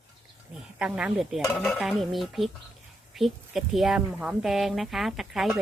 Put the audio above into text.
นี่ตั้งน้ำเดือดๆแล้วนะคะ นี่มีพริกกระเทียมหอมแดงนะคะตะไคร้ใบ